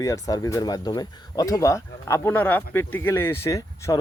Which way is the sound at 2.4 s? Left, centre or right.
Left.